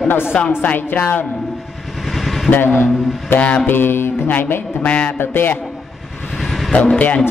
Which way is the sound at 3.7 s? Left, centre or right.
Left.